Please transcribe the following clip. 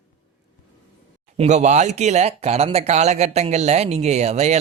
உங்க வாழ்க்கையில கடந்த காலகட்டங்கள்ல நீங்க எதையெல்லாம்